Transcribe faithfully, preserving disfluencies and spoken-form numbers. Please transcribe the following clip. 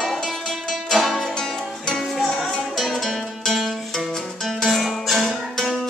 (no speech)